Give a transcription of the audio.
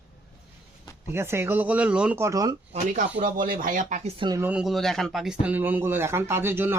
ঠিক আছে, এগুলো করলে লোন কটন। অনেক আপুরা বলে ভাইয়া পাকিস্তানি লোনগুলো দেখান, পাকিস্তানি লোনগুলো দেখান, তাদের জন্য।